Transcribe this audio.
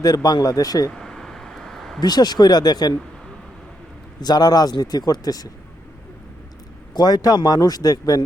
বাংলাদেশে বিশেষ কইরা দেখেন যারা রাজনীতি করতেছে, কয়টা মানুষ দেখবেন।